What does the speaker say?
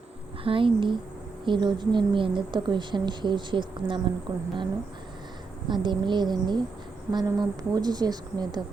Hi అండి, ఈరోజు నేను మీ అందరితో ఒక విషయాన్ని షేర్ చేసుకుందాం అనుకుంటున్నాను. అదేమి లేదండి, మనము పూజ చేసుకునేటప్పుడు.